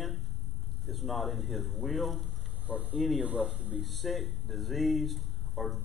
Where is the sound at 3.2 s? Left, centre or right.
Right.